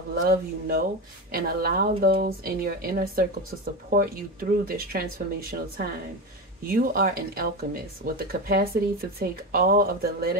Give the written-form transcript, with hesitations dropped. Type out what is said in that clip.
Love you know and allow those in your inner circle to support you through this transformational time. You are an alchemist with the capacity to take all of the leaden